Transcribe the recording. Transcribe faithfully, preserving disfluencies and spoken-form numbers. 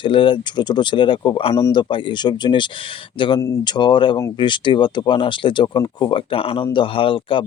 ছেলেরা, ছোট ছোট ছেলেরা খুব আনন্দ পায় এসব জিনিস যখন ঝড় এবং বৃষ্টি বা তুফান আসলে যখন খুব একটা আনন্দ হালকা।